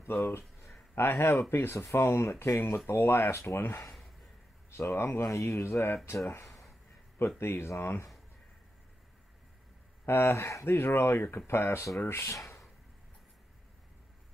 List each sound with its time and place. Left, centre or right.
0.0 s a sound: left
0.9 s speech: left
2.9 s speech: left
4.6 s speech: left
7.2 s speech: left
10.0 s speech: left